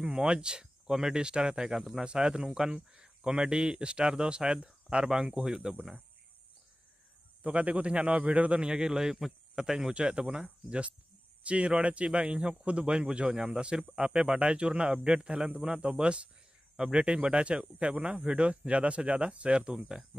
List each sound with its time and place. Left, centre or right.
0.0 s speech: right
7.4 s a man's voice: right
8.6 s speech: centre
9.9 s speech: right
11.4 s speech: right